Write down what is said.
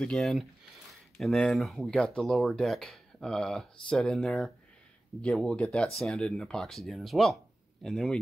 Again, and then we got the lower deck set in there. We'll get that sanded and epoxied in as well, and then we